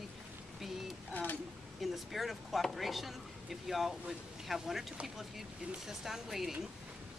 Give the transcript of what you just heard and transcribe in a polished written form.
Be in the spirit of cooperation, if y'all would have one or two people, if you insist on waiting.